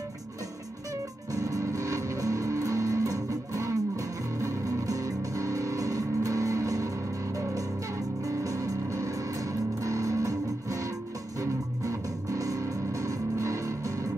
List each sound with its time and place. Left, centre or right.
1.3 s music: right
8.3 s music: right